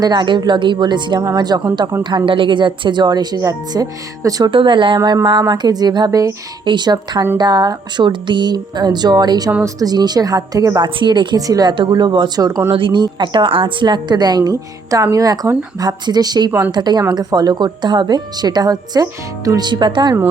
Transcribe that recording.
আগের ব্লগেই বলেছিলাম আমার যখন তখন ঠান্ডা লেগে যাচ্ছে, জ্বর এসে যাচ্ছে। তো ছোটোবেলায় আমার মা আমাকে যেভাবে এইসব ঠান্ডা, সর্দি, জ্বর এই সমস্ত জিনিসের হাত থেকে বাঁচিয়ে রেখেছিল এতগুলো বছর, কোনো দিনই একটা আঁচ লাগতে দেয়নি। তো আমিও এখন ভাবছি যে সেই পন্থাটাই আমাকে ফলো করতে হবে, সেটা হচ্ছে তুলসী পাতা আর।